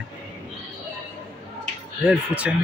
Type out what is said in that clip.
1900.